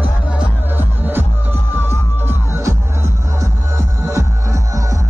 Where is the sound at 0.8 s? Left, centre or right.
Right.